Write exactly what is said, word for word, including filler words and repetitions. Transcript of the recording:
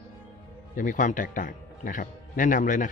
จะมีความแตกต่างนะครับ แนะนำเลยนะ